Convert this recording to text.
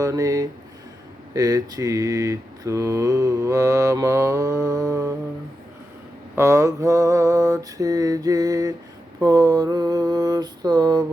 এ চিত্ত আমার। আঘাত যে পরস্তব।